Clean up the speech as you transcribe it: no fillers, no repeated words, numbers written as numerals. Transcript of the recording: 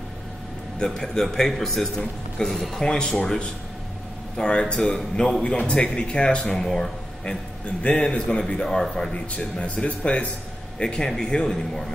The paper system, because there's a coin shortage. All right, to no, we don't take any cash no more. And then it's going to be the RFID chip, man. So this place, it can't be healed anymore, man.